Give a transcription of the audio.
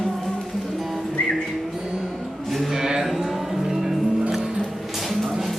And.